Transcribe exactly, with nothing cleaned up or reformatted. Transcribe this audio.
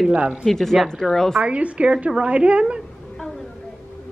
Love. Yeah. He just loves girls. Are you scared to ride him? A little bit.